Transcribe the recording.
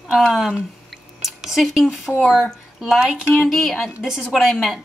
Sifting for lye candy, this is what I meant.